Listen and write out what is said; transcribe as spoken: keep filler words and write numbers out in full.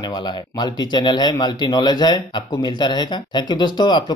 वाला है। Multi channel है, मल्टी नॉलेज है, आपको मिलता रहेगा। Thank you दोस्तों, आप लोग।